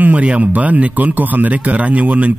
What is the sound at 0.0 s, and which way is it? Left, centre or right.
Speech, right.